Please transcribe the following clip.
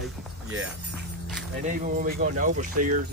Yeah. And even when we go into overseers.